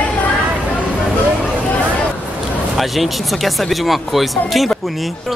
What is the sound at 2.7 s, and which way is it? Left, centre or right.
Speech, centre.